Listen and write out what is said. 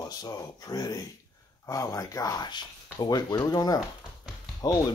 So pretty. Oh my gosh. Oh wait, where are we going now? Holy.